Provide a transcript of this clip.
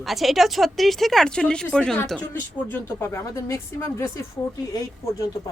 আচ্ছা, এটাও 36 থেকে 48 পর্যন্ত। 48 পর্যন্ত পাবে। আমাদের ম্যাক্সিমাম ড্রেসই 48 পর্যন্ত পাবে।